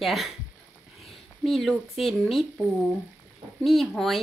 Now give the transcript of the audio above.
จ้ะ มีลูกชิ้น มีปู มีหอย